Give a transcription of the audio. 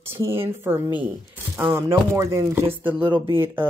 10 for me. No more than just a little bit.